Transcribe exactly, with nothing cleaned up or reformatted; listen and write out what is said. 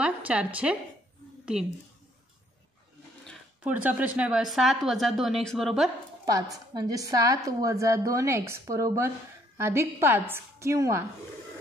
चार छेद तीन. पुढचा प्रश्न आहे बघा, सात वजा दोन एक्स बरोबर पाच, म्हणजे सात वजा दोन एक्स बरोबर अधिक पाच किंवा.